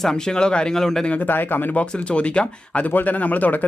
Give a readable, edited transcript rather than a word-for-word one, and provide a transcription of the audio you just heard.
സംശയങ്ങളോ കാര്യങ്ങളോ ഉണ്ടെങ്കിൽ നിങ്ങൾക്ക് താഴെ കമൻറ്റ് ബോക്സിൽ ചോദിക്കാം. അതുപോലെ തന്നെ നമ്മൾ തുടക്കത്തിൽ